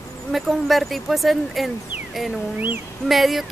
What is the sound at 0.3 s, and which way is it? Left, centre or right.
Speech, centre.